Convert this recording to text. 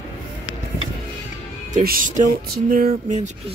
There's stilts in there, man's